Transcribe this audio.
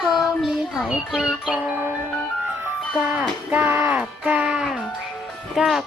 คลองมีหอยปูปลา กาบกาบกาบ กาบ.